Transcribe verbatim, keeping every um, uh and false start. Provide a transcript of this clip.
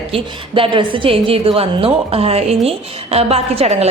ഇതാ dress change ചെയ്ത് വന്നു. ആ, ഇനി ആ, ബാക്കി ചടങ്ങുകൾ.